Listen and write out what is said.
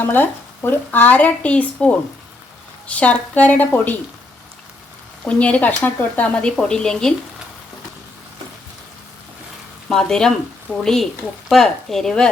നമ്മൾ ഒരു 1/2 ടീസ്പൂൺ ശർക്കരയുടെ പൊടി, കുഞ്ഞൊരു കഷ്ണം ഇട്ട് കൊടുത്താൽ മതി. പൊടിയില്ലെങ്കിൽ മധുരം, പുളി, ഉപ്പ്, എരിവ്.